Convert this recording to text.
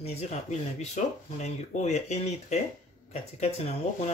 Mesure ya huile na biso, molangi oyo ya 1 litre, katikati na yango kuna.